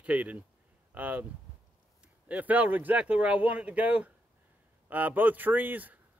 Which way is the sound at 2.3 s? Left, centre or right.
Centre.